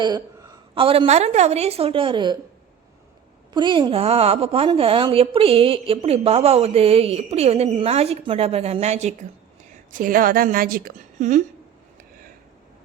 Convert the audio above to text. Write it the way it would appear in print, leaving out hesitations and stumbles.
அவரை மறந்து அவரே சொல்கிறாரு. புரியுதுங்களா? அப்போ பாருங்கள், எப்படி எப்படி பாபா வந்து எப்படி வந்து மேஜிக் பண்ணுறா பாருங்க. மேஜிக், சரிங்களா? அதான் மேஜிக். ம்.